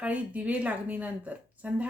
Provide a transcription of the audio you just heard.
सकाळी दिवे लागणीनंतर संध्याकाळी.